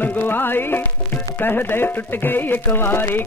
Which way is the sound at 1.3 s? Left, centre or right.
Left.